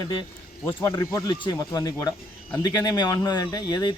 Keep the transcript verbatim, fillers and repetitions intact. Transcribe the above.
అంటే post mortem రిపోర్ట్లు ఇచ్చాయి మొత్తం అన్నీ కూడా. అందుకనే మేము అంటున్నాం అంటే ఏదైతే.